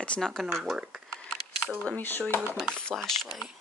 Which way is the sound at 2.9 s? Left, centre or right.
Centre.